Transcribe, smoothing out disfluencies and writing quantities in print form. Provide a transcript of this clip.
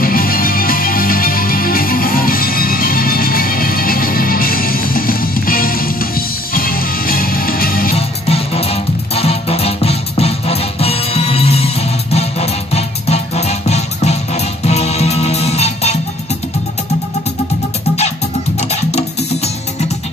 (no speech)